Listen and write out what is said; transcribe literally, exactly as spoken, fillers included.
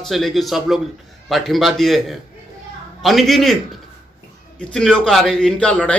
से लेकर सब लोग पाठिंबा दिए हैं। अनगिनत इतने लोग आ रहे, इनका लड़ाई।